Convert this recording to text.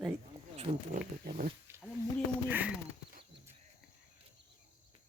তাই শুনতে পারবে ক্যামেরা। আরে মুড়িয়ে মুড়িয়ে।